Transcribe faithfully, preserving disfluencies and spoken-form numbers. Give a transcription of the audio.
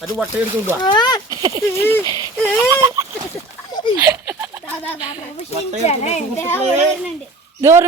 അത് വട്ടയെടുത്തോണ്ട് വാ. ദാ, ദാ, ദാ, ദാ. വട്ടയെടുത്തോണ്ട്. ദേ, അവിടെ വരുന്നുണ്ട്. ഇത്.